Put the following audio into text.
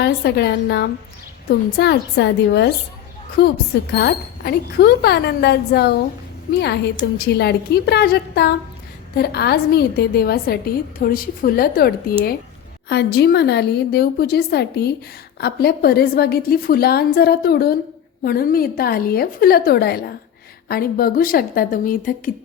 सगळ्यांना तुमचा आजचा दिवस खूप सुखात आणि खूप आनंदात जाओ. मी आहे तुमची लाडकी प्राजक्ता. तर आज मी इथे देवासाठी थोडीशी फुलं तोडतीये. आजी म्हणाली देवपूजेसाठी आपल्या परसबागेतली फुलं आण जरा तोडून, म्हणून मी इथं आली आहे फुलं तोडायला. आणि बघू शकता तुम्ही इथं किती.